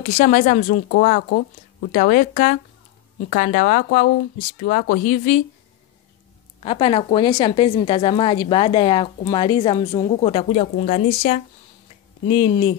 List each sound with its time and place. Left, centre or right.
0.0 s speech: left
6.6 s a woman's voice: left